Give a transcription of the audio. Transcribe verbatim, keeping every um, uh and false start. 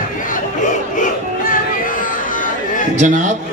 जनाब।